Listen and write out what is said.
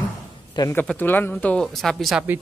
Dan kebetulan untuk sapi-sapi.